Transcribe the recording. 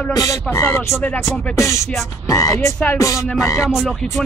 Hablo no del pasado, yo de la competencia. Ahí es algo donde marcamos longitud.